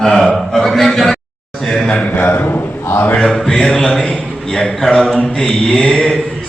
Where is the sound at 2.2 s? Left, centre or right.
Left.